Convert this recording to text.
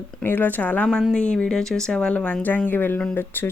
మీలో చాలామంది ఈ వీడియో చూసే వాళ్ళు వంజంగి వెళ్ళుండొచ్చు.